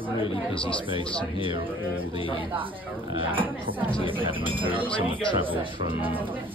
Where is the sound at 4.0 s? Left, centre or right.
Centre.